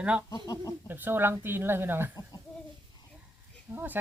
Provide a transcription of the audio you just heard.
เนาะแบบโซ่ลังตีนเลยพี่น้อง โอ้